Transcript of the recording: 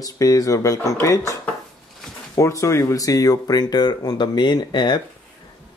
Page or welcome page. Also, you will see your printer on the main app.